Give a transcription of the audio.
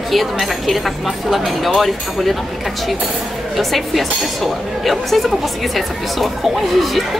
Brinquedo, mas aquele tá com uma fila melhor e ficava olhando o aplicativo. Eu sempre fui essa pessoa. Eu não sei se eu vou conseguir ser essa pessoa com a Gigi.